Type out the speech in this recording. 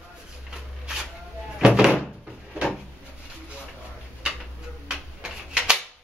(no speech)